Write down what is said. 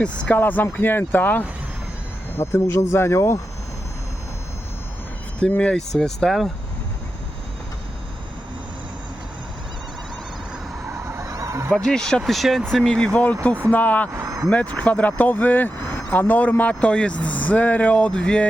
Jest skala zamknięta na tym urządzeniu. W tym miejscu jestem. 20 tysięcy miliwoltów na metr kwadratowy, a norma to jest 0,2.